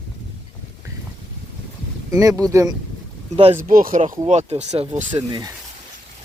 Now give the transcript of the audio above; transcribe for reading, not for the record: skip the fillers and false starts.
Ми будемо, дасть Бог, рахувати все восени.